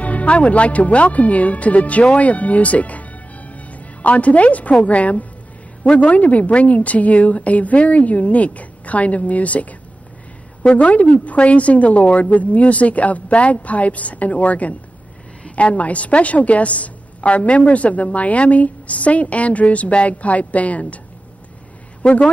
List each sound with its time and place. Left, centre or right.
0.0 s a woman's voice: left
10.6 s a woman's voice: centre
10.9 s a woman's voice: left
22.0 s speech: centre